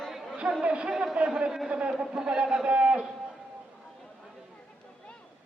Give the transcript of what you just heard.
সুন্দর সুযোগ পেয়েছিল কিন্তু মেহেরপুর ফুটবল একাদশ।